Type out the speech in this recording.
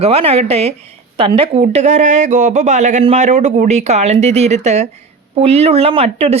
ഭഗവാനാകട്ടെ തന്റെ കൂട്ടുകാരായ ഗോപബാലകന്മാരോടുകൂടി കാളിന്ദി തീരത്ത് പുല്ലുള്ള മറ്റൊരു